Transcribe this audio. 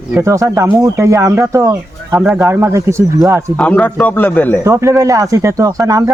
তে তো ওখান দামও উঠাইয়া আমরা তো আমরা গাঁর মাঝে কিছু জুয়া আছি। আমরা টপ লেভেলে। টপ লেভেলে আছি, তে তো ওখান আমরা।